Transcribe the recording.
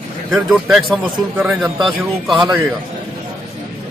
फिर जो टैक्स हम वसूल कर रहे हैं जनता से वो कहाँ लगेगा?